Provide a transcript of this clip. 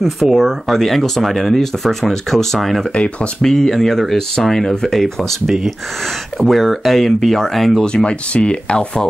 And 4 are the angle sum identities. The first one is cosine of A plus B, and the other is sine of A plus B. Where A and B are angles, you might see alpha.